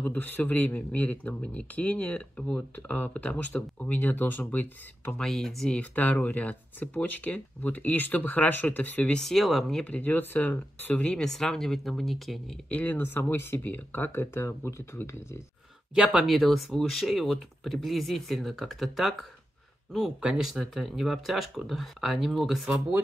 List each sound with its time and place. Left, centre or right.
0.0 s speech: left
5.2 s speech: centre
5.8 s speech: left
9.1 s speech: centre
9.8 s speech: left
11.1 s speech: centre
12.6 s speech: left
15.9 s speech: centre
20.2 s speech: centre